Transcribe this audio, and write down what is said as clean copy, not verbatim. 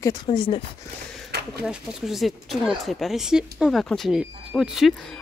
99. Donc là, je pense que je vous ai tout montré par ici. On va continuer au-dessus.